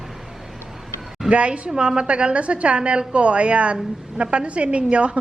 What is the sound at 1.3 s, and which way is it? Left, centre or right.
Speech, right.